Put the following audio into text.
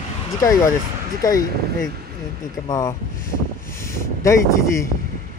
次回はです。次回、っていうかまあ、第一次。